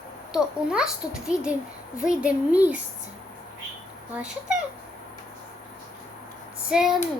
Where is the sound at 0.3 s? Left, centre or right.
Centre.